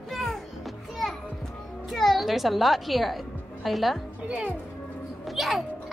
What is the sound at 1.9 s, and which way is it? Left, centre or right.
A child's voice, centre.